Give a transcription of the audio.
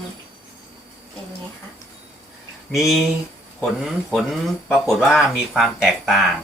เป็นไงคะ มีผลปรากฏว่ามีความแตกต่าง